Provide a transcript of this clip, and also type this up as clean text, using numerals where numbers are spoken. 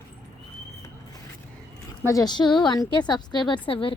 మా జషు 1K subscribers ఎవరు.